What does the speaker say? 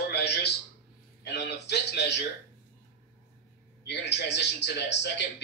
Measures, and on the fifth measure, you're going to transition to that second.